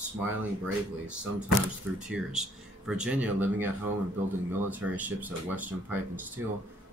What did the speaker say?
Smiling bravely, sometimes through tears. Virginia, living at home and building military ships at Western Pipe and Steel.